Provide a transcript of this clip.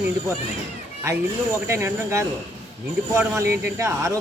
నిండిపోతున్నాయి. ఆ ఇల్లు ఒకటే నిండడం కాదు, నిండిపోవడం వల్ల ఏంటంటే ఆరోగ్య.